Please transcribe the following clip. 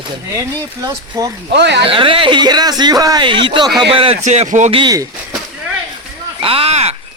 રેની plus ફોગી. અરે હીરા સિવાય ઈ તો ખબર જ છે, ફોગી. આ.